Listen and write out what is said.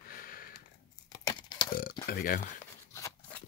There we go.